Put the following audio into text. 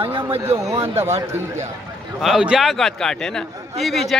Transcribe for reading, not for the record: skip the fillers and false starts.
آئیاں مجھاں ہون تاں بات ٹھیک آ۔ ہاں، جگہ گھٹ ہے نا، ایہہ وی۔